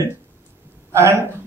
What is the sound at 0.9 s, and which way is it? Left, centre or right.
Speech, right.